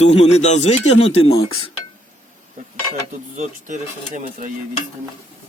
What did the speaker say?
То воно не дасть витягнути, Макс. Так, ще тут зо 4 см є відстані.